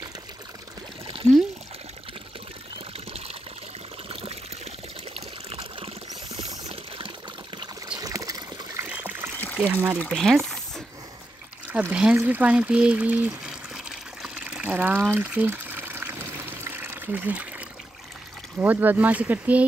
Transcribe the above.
ये हमारी भैंस, अब भैंस भी पानी पिएगी आराम से। बहुत बदमाशी करती है।